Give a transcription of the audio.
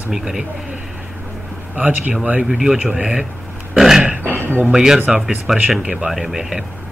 करे। आज की हमारी वीडियो जो है वो measures of dispersion के बारे में है।